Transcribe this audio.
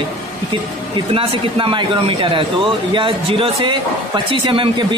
कि कितना से कितना माइक्रोमीटर है, तो यह 0 से 25 mm के बीच।